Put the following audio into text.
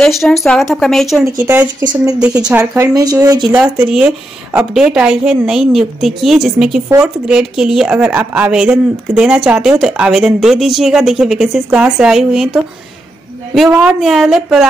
Student, स्वागत है आपका मेरे चैनल निकिता एजुकेशन में। देखिए, झारखंड में जो है जिला स्तरीय अपडेट आई है नई नियुक्ति की, जिसमें कि फोर्थ ग्रेड के लिए अगर आप आवेदन देना चाहते हो तो आवेदन दे दीजिएगा। देखिए वैकेंसीज कहाँ से आई हुई हैं, तो व्यवहार न्यायालय।